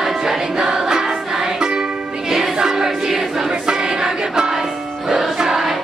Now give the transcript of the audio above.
Dreading the last night. We can't stop our tears when we're saying our goodbyes. We'll try.